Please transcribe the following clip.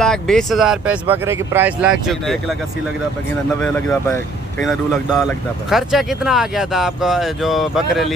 1,20,000 रुपए इस बकरे की प्राइस लग चुकी है। 1,80,000 लगता है, कहीं 90 लगता है, कहीं 2,10,000 लगता है। खर्चा कितना आ गया था आपका जो बकरे?